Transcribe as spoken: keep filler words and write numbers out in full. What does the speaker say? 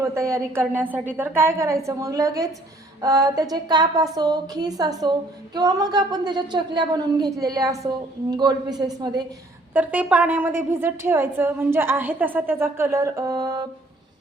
तयारी करण्यासाठी तर काय करायचं मग लगेच त्याचे काप असो, खीस असो किंवा मग आपण त्याच्या चकल्या बनवून घेतलेल्या असो गोल पीसेसमध्ये, तर ते पाण्यामध्ये भिजत ठेवायचं. म्हणजे आहे तसा त्याचा कलर.